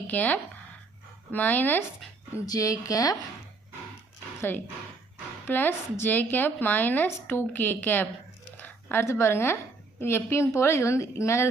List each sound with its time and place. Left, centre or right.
0.1 s a woman's voice: left
2.5 s a woman's voice: left
4.4 s a woman's voice: left
8.5 s a sound: left
9.0 s a woman's voice: left